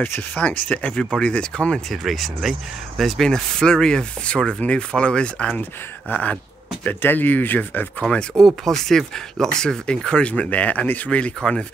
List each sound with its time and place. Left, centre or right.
0.4 s speech: left
1.9 s speech: centre; by 7.9 s left
8.1 s speech: centre